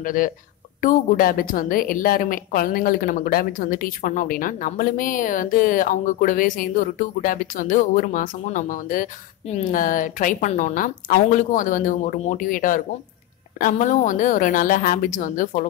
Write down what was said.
2 good habits வந்து எல்லாருமே குழந்தைங்களுக்கு நம்ம குட் ஹேபிட்ஸ் வந்து டீச் பண்ணோம் அப்படின்னா நம்மளுமே வந்து அவங்க கூடவே சேர்ந்து ஒரு 2 குட் ஹேபிட்ஸ் வந்து ஒவ்வொரு மாதமும் நம்ம வந்து ட்ரை பண்ணோன்னா அவங்களுக்கும் அது வந்து ஒரு மோட்டிவேட்டாக இருக்கும். நம்மளும் வந்து ஒரு நல்ல ஹேபிட்ஸ் வந்து ஃபாலோ.